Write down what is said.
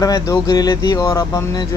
में दो ग्रिलें थी और अब हमने जो।